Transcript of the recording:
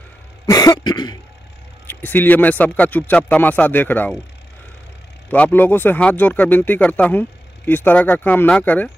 इसीलिए मैं सबका चुपचाप तमाशा देख रहा हूँ। तो आप लोगों से हाथ जोड़कर विनती करता हूँ कि इस तरह का काम ना करें।